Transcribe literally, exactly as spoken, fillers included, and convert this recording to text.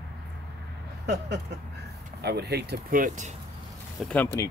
I would hate to put the company